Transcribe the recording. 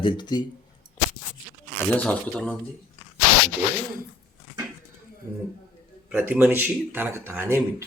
తెలుస్తుంది? అదే సంస్కృతంలో ఉంది. అంటే ప్రతి మనిషి తనకు తానే మిత్రుడు.